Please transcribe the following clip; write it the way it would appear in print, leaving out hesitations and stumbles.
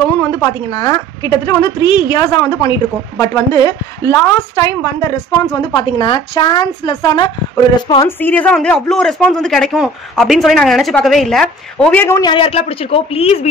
Gown வந்து பார்த்தீங்கன்னா கிட்டத்தட்ட வந்து 3 இயர்ஸாக வந்து பண்ணிட்டு இருக்கோம். பட் வந்து லாஸ்ட் டைம் வந்த ரெஸ்பான்ஸ் வந்து பார்த்தீங்கன்னா சான்ஸ்லெஸ்ஸான ஒரு ரெஸ்பான்ஸ். சீரியஸாக வந்து அவ்வளோ ரெஸ்பான்ஸ் வந்து கிடைக்கும் அப்படின்னு சொல்லி நாங்கள் நினச்சி பார்க்கவே இல்லை. ஓவியா கவுன் யார் யாருக்கெல்லாம் பிடிச்சிருக்கோ ப்ளீஸ்.